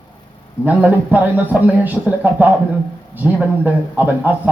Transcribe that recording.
ഞങ്ങൾ ഈ പറയുന്ന സന്ദേശത്തിലെ കർത്താവിന് ജീവനുണ്ട്. അവൻ.